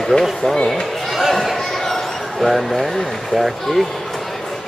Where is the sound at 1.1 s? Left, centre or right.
Centre.